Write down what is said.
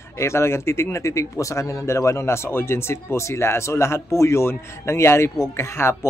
Eh talagang titig na titig po sa kanilang dalawa nung nasa audience seat po sila. So lahat po yun nangyari po kahapon.